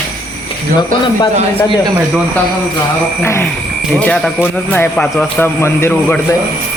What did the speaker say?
नको ना, 5 मिनिटात. 2 तासात. इथे आता कोणच नाही, 5 वाजता मंदिर उघडतंय.